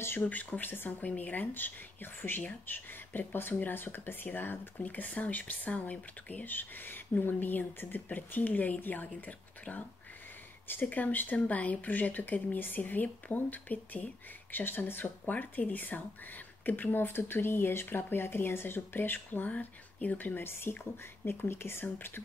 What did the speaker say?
Grupos de conversação com imigrantes e refugiados, para que possam melhorar a sua capacidade de comunicação e expressão em português, num ambiente de partilha e diálogo intercultural. Destacamos também o projeto AcademiaCV.pt, que já está na sua quarta edição, que promove tutorias para apoiar crianças do pré-escolar e do primeiro ciclo na comunicação em português.